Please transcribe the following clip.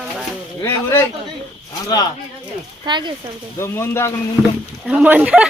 తాగేసాం. ముందు. ముందు.